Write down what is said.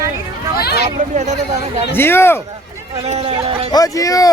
Jio, ઓ Jio.